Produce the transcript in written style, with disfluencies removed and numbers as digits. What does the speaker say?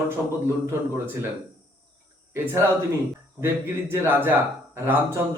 সম্পদ লুণ্ঠন করেছিলেন। এছাড়াও তিনি দেবগিরির যে রাজা রামচন্দ্র